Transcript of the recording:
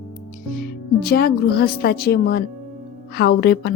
ज्या गृहस्थाचे मन हावरेपणा.